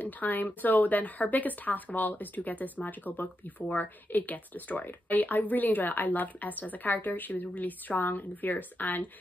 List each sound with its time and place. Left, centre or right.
0.0 s speech: left